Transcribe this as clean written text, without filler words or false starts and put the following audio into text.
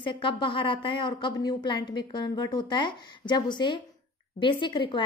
से कब बाहर आता है और कब न्यू प्लांट में कन्वर्ट होता है? जब उसे बेसिक रिक्वायरमेंट।